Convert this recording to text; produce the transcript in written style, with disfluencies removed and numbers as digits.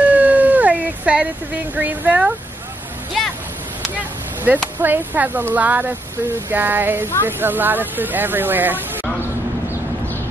Are you excited to be in Greenville? Yeah. Yeah. This place has a lot of food, guys. Just a lot of food everywhere.